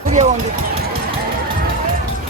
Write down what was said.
શું કહેવું અંકિત?